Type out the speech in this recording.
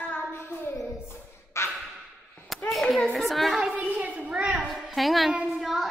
There is a surprise in his room. Hang on. And y'all.